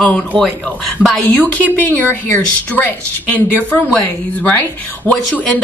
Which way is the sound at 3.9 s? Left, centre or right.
Centre.